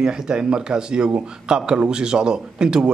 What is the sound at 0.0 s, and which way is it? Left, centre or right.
A man's voice, right.